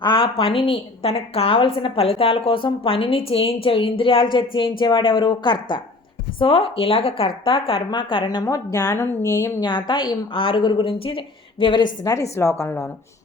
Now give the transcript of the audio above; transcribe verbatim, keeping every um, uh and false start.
ఆ పనిని తనకు కావలసిన ఫలితాల కోసం పనిని చేయించే, ఇంద్రియాల చేత చేయించేవాడు ఎవరు? కర్త. సో ఇలాగ కర్త, కర్మ, కరణము, జ్ఞానం, జ్ఞేయం, జ్ఞాత ఈ ఆరుగురు గురించి వివరిస్తున్నారు ఈ శ్లోకంలోను.